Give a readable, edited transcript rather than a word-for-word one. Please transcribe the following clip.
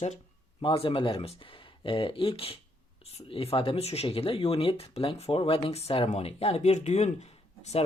Malzemelerimiz. İlk ifademiz şu şekilde. You need blank for wedding ceremony. Yani bir düğün